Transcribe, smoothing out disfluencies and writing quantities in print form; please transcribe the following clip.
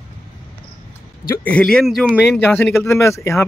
जो हेलियन जो मेन जहाँ से निकलते थे, मैं यहाँ।